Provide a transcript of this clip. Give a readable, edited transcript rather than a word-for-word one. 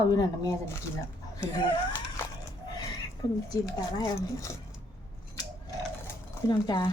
อยู่นั่นน่ะแม่จะได้กินแล้ว ขนมจีนตาไล่เอาเนี่ย พี่น้องจ๋า